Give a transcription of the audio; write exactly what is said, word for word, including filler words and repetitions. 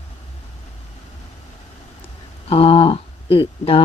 อ อึ ดอ